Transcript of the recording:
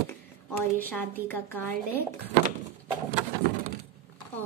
और ये शादी का कार्ड एक।